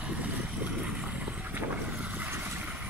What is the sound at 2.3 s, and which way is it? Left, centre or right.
Vehicle, right.